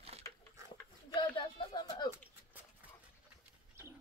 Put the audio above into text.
بیا دست نزن او.